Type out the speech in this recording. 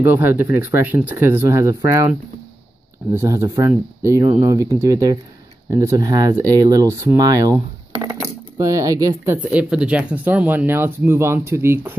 They both have different expressions because this one has a frown, and this one has a frown. You don't know if you can see it there. And this one has a little smile. But I guess that's it for the Jackson Storm one. Now let's move on to the